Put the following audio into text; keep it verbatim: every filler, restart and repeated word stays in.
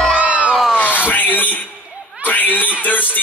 Whoa. Grind me, grind me, thirsty.